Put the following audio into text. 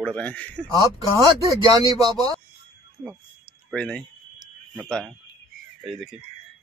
उड़ रहे हैं। आप कहाँ थे ज्ञानी बाबा? कोई नहीं, बताया। ये देखिए।